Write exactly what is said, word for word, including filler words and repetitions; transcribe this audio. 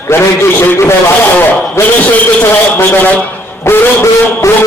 गणेशजी शेळके साहेब, आत यावं. गणेश शेळके, चला मैदानात. गुरु गुरु गुरु.